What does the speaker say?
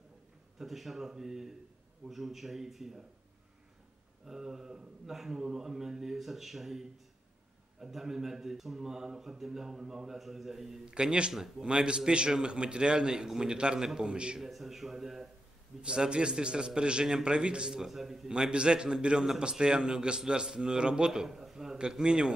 تتشرف بوجود شهيد فيها. نحن نؤمن لأسرة الشهيد الدعم المادي، ثم نقدم لهم المعونات الغذائية. Конечно, мы обеспечиваем их материальной и гуманитарной помощью. В соответствии с распоряжением правительства, мы обязательно берем на постоянную государственную работу как минимум.